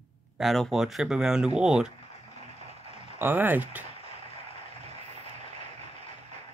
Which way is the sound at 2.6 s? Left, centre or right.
Centre.